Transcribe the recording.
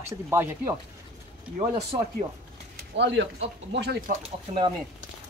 Bastante baixo aqui, ó. E olha só aqui, ó. Olha ali, ó. Mostra ali, ó, cameraman.